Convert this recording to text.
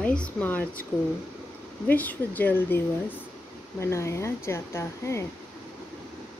22 मार्च को विश्व जल दिवस मनाया जाता है।